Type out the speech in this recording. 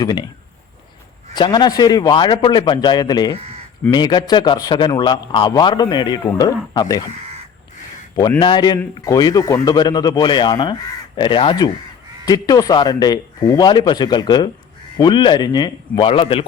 രാജുവിനെ. ചങ്ങനാശ്ശേരി വാഴപ്പള്ളി പഞ്ചായത്തിലെ മികച്ച കർഷകനുള്ള അവാർഡ് നേടിയിട്ടുണ്ട് അദ്ദേഹം. പൊന്നാര്യൻ കൊയ്തു കൊണ്ടുവരുന്നത് പോലെയാണ് രാജു ടിറ്റോ സാറിന്റെ പൂവാലി പശുക്കൾക്ക് പുല്ലരിഞ്ഞ് വള്ളത്തിൽ.